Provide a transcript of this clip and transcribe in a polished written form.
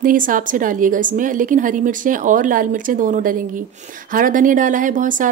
हिसाब से डालिएगा इसमें, लेकिन हरी मिर्चें और लाल मिर्चें दोनों डलेंगी। हरा धनिया डाला है बहुत सारा।